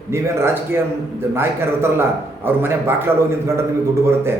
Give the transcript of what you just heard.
ನೀವೇನು ರಾಜಕೀಯ ನಾಯಕರು ಇರ್ತಾರಲ್ಲ, ಅವ್ರ ಮನೆ ಬಾಗ್ಲಲ್ಲಿ ಹೋಗಿ ನಿಂತ್ಕೊಂಡ್ರೆ ನಿಮಗೆ ದುಡ್ಡು ಬರುತ್ತೆ.